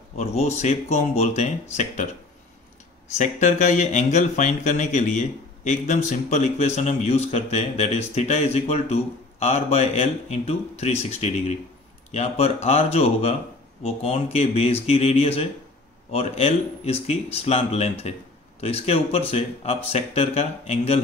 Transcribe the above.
और वो शेप को हम बोलते हैं सेक्टर। सेक्टर का ये एंगल फाइंड करने के लिए एकदम सिंपल इक्वेशन हम यूज करते हैं, that is theta is equal to R by L into 360 degree. यहाँ पर आर जो होगा वो कोन के बेस की रेडियस है और एल इसकी स्लांट लेंथ है। तो इसके ऊपर से आप सेक्टर का एंगल।